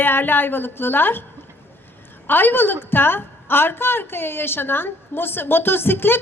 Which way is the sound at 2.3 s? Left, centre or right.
Left.